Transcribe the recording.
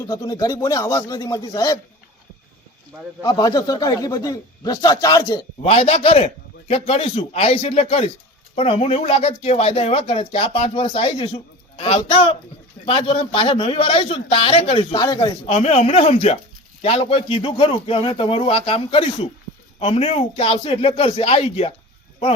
થતું નહીં, ગરીબોને આવાસ નથી મળતી સાહેબ. આ ભાજપ સરકાર એટલી બધી ભ્રષ્ટાચાર છે. વાયદા કરે કે કરીશું, આવીશ એટલે કરીશ, પણ અમને એવું લાગે છે કે વાયદા એવા કરે છે કે આ 5 વર્ષ આવી જઈશું, આવતા 5 વર્ષ પાછા નવી વાર આવીશું ને તારે કરીશું. તારે કરીશું. અમે અમને સમજ્યા કે આ લોકોએ કીધું ખરું કે અમે તમારું આ કામ કરીશું, અમને એવું કે આવશે એટલે કરશે, આવી ગયા. પણ.